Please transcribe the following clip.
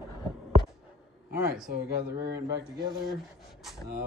All right, so we got the rear end back together.